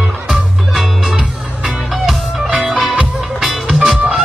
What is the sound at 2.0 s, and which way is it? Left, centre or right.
Music, centre.